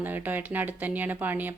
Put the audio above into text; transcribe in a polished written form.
കേട്ടോ. ഏട്ടനടുത്ത് തന്നെയാണ് പണി.